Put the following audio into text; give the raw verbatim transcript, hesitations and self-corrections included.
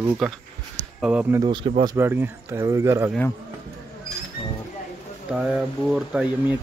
का। अब अपने दोस्त के पास बैठ गए, ताया के घर आ गए हम। और ताया अबू और ताई अम्मी।